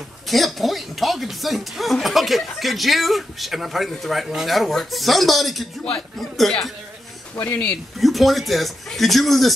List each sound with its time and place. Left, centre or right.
0.3 s speech: centre
7.4 s speech: centre
8.0 s speech: centre